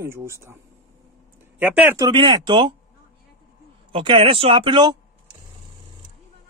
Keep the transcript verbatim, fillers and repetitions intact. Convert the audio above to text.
È giusta. È aperto il rubinetto? Ok, adesso aprilo.